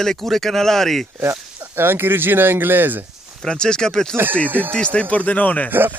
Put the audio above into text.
Le cure canalari. E anche regina inglese. Francesca Pezzutti, dentista in Pordenone.